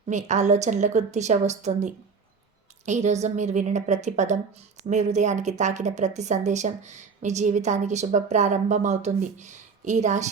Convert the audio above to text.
మీ ఆలోచనలకు దిశ వస్తుంది. ఈరోజు మీరు వినిన ప్రతి పదం, మీ హృదయానికి తాకిన ప్రతి సందేశం మీ జీవితానికి శుభ ప్రారంభం అవుతుంది. ఈ రాశి.